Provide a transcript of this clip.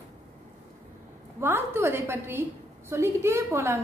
வாழ்த்துவதை பற்றி சொல்லிக்கிட்டே போலாங்க.